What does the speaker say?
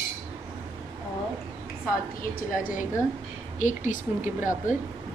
और साथ ही ये चला जाएगा 1 टीस्पून के बराबर।